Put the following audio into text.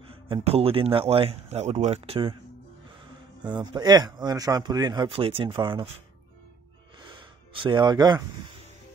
and pull it in that way. That would work too. But yeah, I'm going to try and put it in. Hopefully it's in far enough. See how I go.